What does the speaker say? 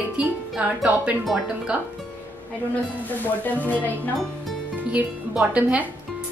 थी top and bottom का। I don't know if I have the bottom here right now. ये bottom है।